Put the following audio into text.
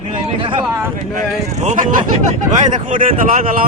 เหนื่อยไหมครับ เหนื่อย โอ้ครูไม่แต่ครูเดินตลอดกับเรา